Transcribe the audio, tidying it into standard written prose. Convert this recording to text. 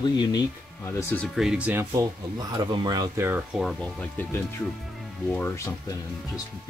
Unique. This is a great example. A lot of them are out there horrible, like they've been through war or something and just